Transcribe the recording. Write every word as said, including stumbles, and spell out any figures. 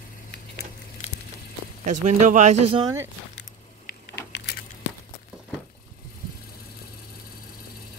Has window visors on it.